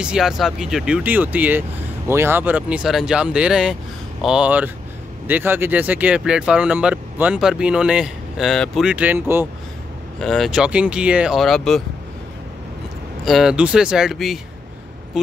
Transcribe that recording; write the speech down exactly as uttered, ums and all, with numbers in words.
C R साहब की जो ड्यूटी होती है वो यहाँ पर अपनी सर अंजाम दे रहे हैं। और देखा कि जैसे कि platform number one पर भी इन्होंने पूरी ट्रेन को चौकिंग की है और अब दूसरे साइड भी।